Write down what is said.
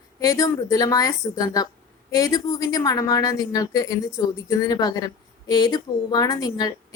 ഏതോ മൃദുലമായ സുഗന്ധം. ഏതു പൂവിന്റെ മണമാണ് നിങ്ങൾക്ക് എന്ന് ചോദിക്കുന്നതിന് പകരം ഏത് പൂവാണ് നിങ്ങൾ?